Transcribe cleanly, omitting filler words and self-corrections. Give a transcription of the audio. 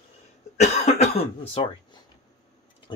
Sorry.